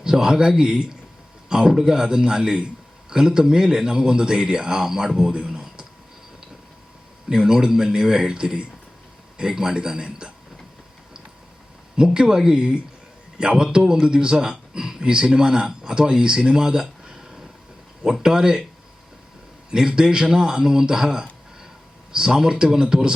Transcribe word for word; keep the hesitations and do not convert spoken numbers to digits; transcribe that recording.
So ಹಾಗಾಗಿ ಆ ಹುಡುಗ ಅದನ್ನು ಅಲ್ಲಿ ಕಲಿತ ಮೇಲೆ ನಮಗೊಂದು ಧೈರ್ಯ, ಆ ಮಾಡ್ಬೋದು ಇವನು ಅಂತ. ನೀವು ನೋಡಿದ ಮೇಲೆ ನೀವೇ ಹೇಳ್ತೀರಿ ಹೇಗೆ ಮಾಡಿದ್ದಾನೆ ಅಂತ. ಮುಖ್ಯವಾಗಿ ಯಾವತ್ತೋ ಒಂದು ದಿವಸ ಈ ಸಿನಿಮಾನ ಅಥವಾ ಈ ಸಿನಿಮಾದ ಒಟ್ಟಾರೆ ನಿರ್ದೇಶನ ಅನ್ನುವಂತಹ ಸಾಮರ್ಥ್ಯವನ್ನು ತೋರಿಸ.